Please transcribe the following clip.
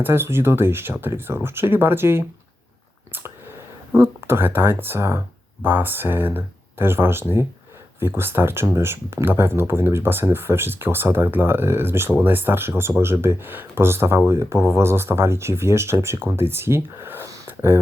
Zachęcając ludzi do odejścia od telewizorów, czyli bardziej no, trochę tańca, basen, też ważny. W wieku starczym już na pewno powinny być baseny we wszystkich osadach z myślą o najstarszych osobach, żeby pozostawali ci w jeszcze lepszej kondycji.